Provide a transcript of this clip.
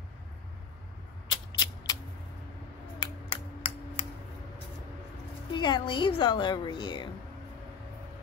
You got leaves all over you.